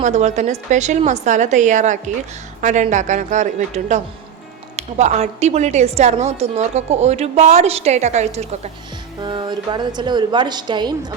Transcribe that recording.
അതുപോലെ തന്നെ സ്പെഷ്യൽ മസാല തയ്യാറാക്കി അട ഉണ്ടാക്കാനൊക്കെ പറ്റും കേട്ടോ. അപ്പോൾ അടിപൊളി ടേസ്റ്റായിരുന്നു. തിന്നവർക്കൊക്കെ ഒരുപാട് ഇഷ്ടമായിട്ടാണ്, കഴിച്ചവർക്കൊക്കെ ഒരുപാടെന്ന് വെച്ചാൽ ഒരുപാട് ഇഷ്ടമായി.